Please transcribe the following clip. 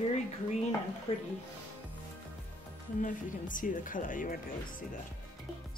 Very green and pretty. I don't know if you can see the color, you won't be able to see that.